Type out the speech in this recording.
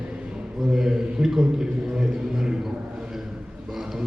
ஒரு குறிக்கோள் இருக்கிற மாதிரி இருக்கும். ஒரு தமிழ்.